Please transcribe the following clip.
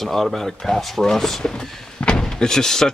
An automatic pass for us. It's just such